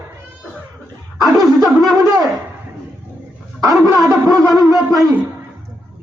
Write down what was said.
अॅट्रॉसिटीच्या गुन्ह्यामध्ये आरोपीला अटकपूर्व जामीन मिळत नाही.